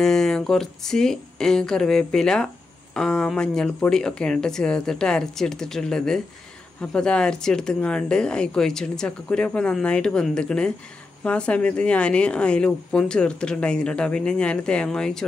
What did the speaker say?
കുറച്ച് കറിവേപ്പില, മഞ്ഞൾപ്പൊടി ഒക്കെയാണ് കേട്ടോ ചേർത്തിട്ട് അരച്ചെടുത്തിട്ടുള്ളത്. അപ്പോൾ അത് അരച്ചെടുത്തങ്ങാണ്ട് അതിക്കൊഴിച്ചിട്ട് ചക്കക്കുരു അപ്പോൾ നന്നായിട്ട് വെന്തിക്കണ്. അപ്പോൾ ആ സമയത്ത് ഞാൻ അതിൽ ഉപ്പും ചേർത്തിട്ടുണ്ടായിരുന്നില്ല കേട്ടോ. പിന്നെ ഞാൻ തേങ്ങ ഒഴിച്ച്.